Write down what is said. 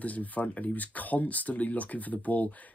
In front, and he was constantly looking for the ball,